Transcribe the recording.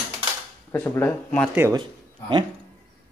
Ke sebelah mati ya, Bos? Eh?